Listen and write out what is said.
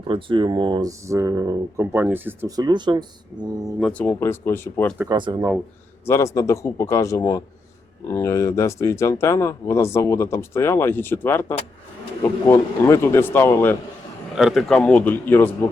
Працюємо з компанією System Solutions на цьому прискорювачі по РТК сигналу. Зараз на даху покажемо, де стоїть антена. Вона з заводу там стояла, Г4. Тобто ми туди вставили РТК модуль і розблокували.